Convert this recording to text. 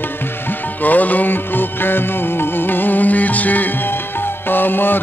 কলঙ্ক কেন মিছে আমার।